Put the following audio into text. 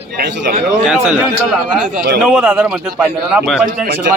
Cancel झालं. Cancel झाला. 90,000 म्हणतात फायनल, आपण 85.